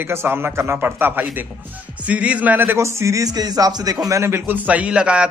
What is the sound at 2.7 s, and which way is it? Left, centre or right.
Speech, right.